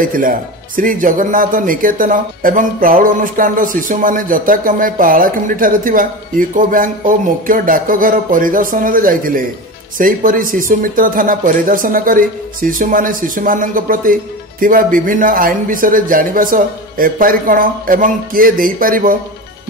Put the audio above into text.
ଯାଇଥିଲା। ଶ୍ରୀ ଜଗନ୍ନାଥ ନିକେତନ ଏବଂ ପ୍ରାଉଡ ଅନୁଷ୍ଠାନର ଶିଶୁମାନେ ଯଥାକ୍ରମେ ପାରଳାଖେମୁଣ୍ଡିଠାରେ ଥିବା ୟୁକୋ ବ୍ୟାଙ୍କ ଓ ମୁଖ୍ୟ ଡାକଘର ପରିଦର୍ଶନରେ ଯାଇଥିଲେ। ସେହିପରି ଶିଶୁ ମିତ୍ର ଥାନା ପରିଦର୍ଶନ କରି ଶିଶୁମାନେ ଶିଶୁମାନଙ୍କ ପ୍ରତି ଥିବା ବିଭିନ୍ନ ଆଇନ ବିଷୟରେ ଜାଣିବା ସହ ଏଫଆଇଆର କ'ଣ ଏବଂ କିଏ ଦେଇପାରିବ।